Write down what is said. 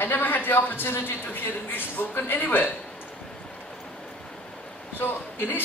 I never had the opportunity to hear English spoken anywhere. So initially,